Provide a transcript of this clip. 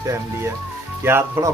Family है यार, थोड़ा।